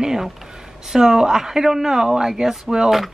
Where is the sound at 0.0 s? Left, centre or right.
Centre.